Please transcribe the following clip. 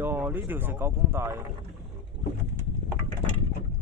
哦，呢條食狗公大啊！